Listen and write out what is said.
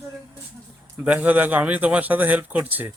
দেখো দেখো, আমি তোমার সাথে হেল্প করছি।